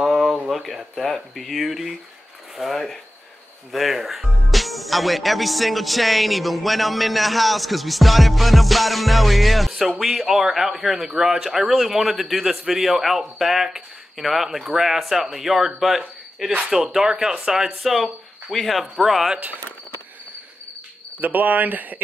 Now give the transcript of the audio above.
Oh, look at that beauty right there. I wear every single chain, even when I'm in the house, cause we started from the bottom, now we here. So we are out here in the garage. I really wanted to do this video out back, you know, out in the grass, out in the yard, but it is still dark outside, so we have brought the blind.